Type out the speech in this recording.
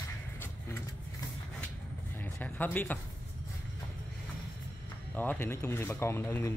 Tàn sát hết biết không. Đó thì nói chung thì bà con mình ưng.